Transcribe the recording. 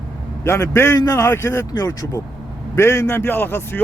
Yani beyinden hareket etmiyor çubuk. Beyinden bir alakası yok.